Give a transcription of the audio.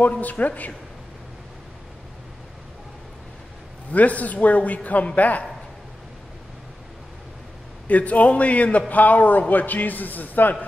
Quoting Scripture. This is where we come back. It's only in the power of what Jesus has done.